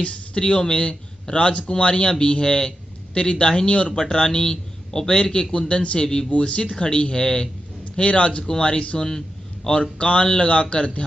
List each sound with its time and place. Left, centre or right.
0.0 s a man's voice: left
2.4 s speech: left
3.2 s a man's voice: left
3.9 s a man's voice: centre
5.5 s a man's voice: left
5.9 s speech: left
6.3 s a man's voice: left